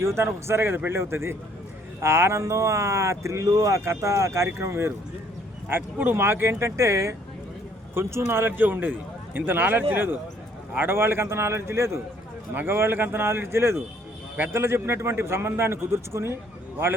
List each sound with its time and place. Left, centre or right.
0.0 s a man's voice: right
5.6 s a man's voice: right